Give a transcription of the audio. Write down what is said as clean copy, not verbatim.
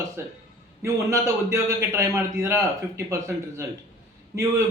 ನೀವು ಉನ್ನತ ಉದ್ಯೋಗಕ್ಕೆ ಟ್ರೈ ಮಾಡ್ತಿದ್ದೀರಾ, 50% ರಿಸಲ್ಟ್. ನೀವು.